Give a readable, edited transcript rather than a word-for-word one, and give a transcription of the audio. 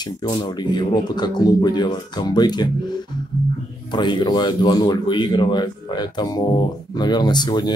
Чемпионов, Лиги Европы, как клубы делают камбэки, проигрывают 2-0, выигрывают. Поэтому, наверное, сегодня.